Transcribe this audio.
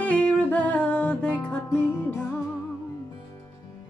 Rebelled, they cut me down.